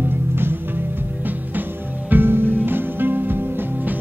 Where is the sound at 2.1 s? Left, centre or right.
Right.